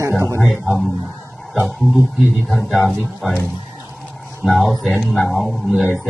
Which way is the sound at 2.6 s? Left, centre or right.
Centre.